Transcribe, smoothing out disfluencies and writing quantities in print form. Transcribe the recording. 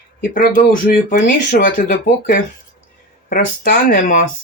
І продовжую помішувати, допоки розтане масло.